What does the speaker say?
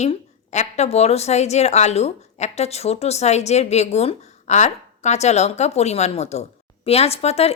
একটা বড় সাইজের আলু, একটা ছোট সাইজের বেগুন আর কাঁচা লঙ্কা পরিমাণ মতো। পেঁয়াজ পাতার।